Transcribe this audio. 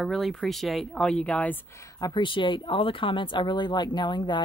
I really appreciate all you guys. I appreciate all the comments. I really like knowing that.